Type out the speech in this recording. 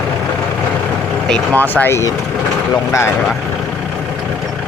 ติดมอไซค์อีก ลงได้ปะ